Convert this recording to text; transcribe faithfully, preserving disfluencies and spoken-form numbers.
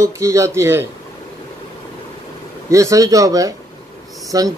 की जाती है? ये सही जवाब है।